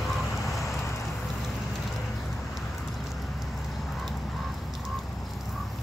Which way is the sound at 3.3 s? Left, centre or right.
Centre.